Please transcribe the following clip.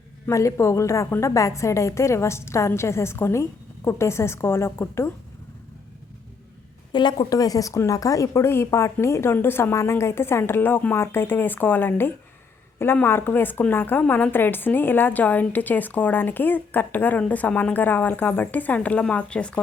మళ్ళీ పోగులు రాకుండా బ్యాక్ సైడ్ అయితే రివర్స్ టర్న్ చేసేసుకొని కుట్టేసేసుకోవాలి ఒక కుట్టు. ఇలా కుట్టు వేసేసుకున్నాక ఇప్పుడు ఈ పార్ట్ని రెండు సమానంగా అయితే సెంటర్లో ఒక మార్క్ అయితే వేసుకోవాలండి. ఇలా మార్క్ వేసుకున్నాక మనం థ్రెడ్స్ని ఇలా జాయింట్ చేసుకోవడానికి కరెక్ట్గా రెండు సమానంగా రావాలి కాబట్టి సెంటర్లో మార్క్ చేసుకోవాలి.